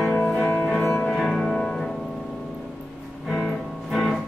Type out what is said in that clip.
(no speech)